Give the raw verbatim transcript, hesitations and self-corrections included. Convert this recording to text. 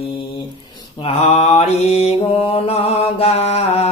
হৰি গুণ।